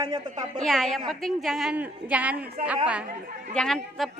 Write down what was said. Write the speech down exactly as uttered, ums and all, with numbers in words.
Ya, yang penting jangan jangan apa? Jangan tepuk.